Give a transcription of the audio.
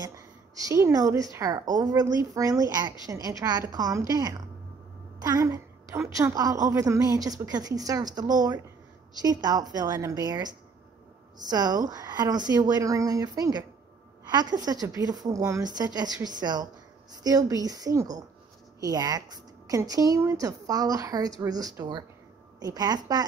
She noticed her overly friendly action and tried to calm down. "Diamond, don't jump all over the man just because he serves the Lord," she thought, feeling embarrassed. "So, I don't see a wedding ring on your finger. How could such a beautiful woman such as yourself still be single?" he asked, continuing to follow her through the store. They passed by